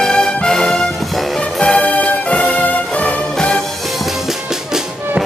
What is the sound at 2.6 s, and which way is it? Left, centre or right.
Music, left.